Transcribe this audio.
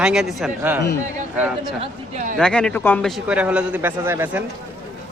ভাঙে দিচ্ছেন? হ্যাঁ। আচ্ছা, দেখেন একটু কম বেশি করে হলে যদি বেচা যায় বেচেন।